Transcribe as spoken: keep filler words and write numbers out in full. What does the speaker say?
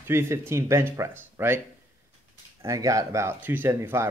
three fifteen bench press, right? I got about two seventy-five.